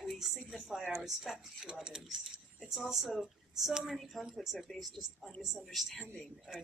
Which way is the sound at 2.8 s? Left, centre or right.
Centre.